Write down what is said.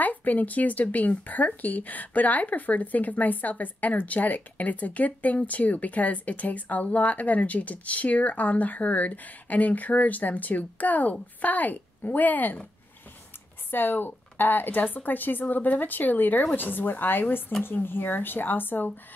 I've been accused of being perky, but I prefer to think of myself as energetic, and it's a good thing too, because it takes a lot of energy to cheer on the herd and encourage them to go, fight, win. So it does look like she's a little bit of a cheerleader, which is what I was thinking here. She also